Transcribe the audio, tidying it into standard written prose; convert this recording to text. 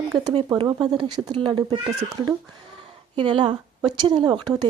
క్రితమే పూర్వపాద నక్షత్రంలో అడుగుపెట్టిన శుక్రుడు ఈ నెల వచ్చే నెల 1వ తేదీ.